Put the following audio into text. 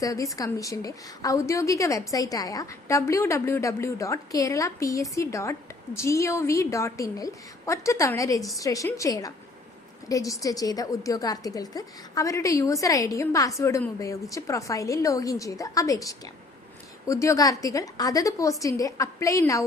Service കമ്മീഷന്റെ ഔദ്യോഗിക വെബ്സൈറ്റായ www.keralapsc.gov.in ഒറ്റത്തവണ രജിസ്ട്രേഷൻ ചെയ്യണം. രജിസ്റ്റർ ചെയ്ത ഉദ്യോഗാർത്ഥികൾക്ക് അവരുടെ യൂസർ ഐഡിയും പാസ്വേഡും ഉപയോഗിച്ച് പ്രൊഫൈലിൽ ലോഗിൻ ചെയ്ത് അപേക്ഷിക്കാം. ഉദ്യോഗാർത്ഥികൾ അതത് പോസ്റ്റിന്റെ അപ്ലൈ now.